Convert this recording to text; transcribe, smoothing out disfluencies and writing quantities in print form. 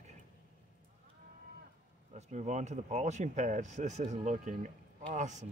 Let's move on to the polishing pads. This is looking awesome.